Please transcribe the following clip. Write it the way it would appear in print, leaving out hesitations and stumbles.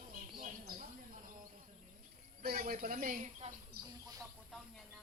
Hindi, way pa namin.